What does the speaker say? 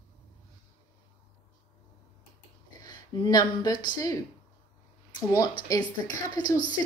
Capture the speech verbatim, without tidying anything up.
Number two. What is the capital city?